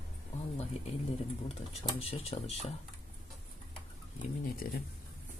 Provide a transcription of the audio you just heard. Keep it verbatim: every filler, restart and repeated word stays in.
Vallahi ellerim burada çalışa çalışa, yemin ederim.